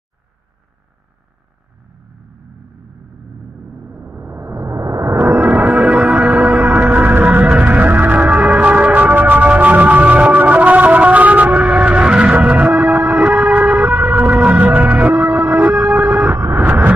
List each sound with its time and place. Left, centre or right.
3.8 s music: centre; by 5.1 s right
5.7 s music: centre
6.3 s music: centre
6.6 s music: centre
16.3 s vehicle: right